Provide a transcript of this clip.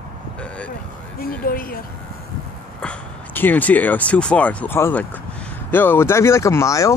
Bring the dory here. Can't even see it. It's too far. So I was like, yo, would that be like a mile?